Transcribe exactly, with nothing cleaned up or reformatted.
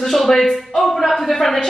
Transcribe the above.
The shoulder blades open up through the front of the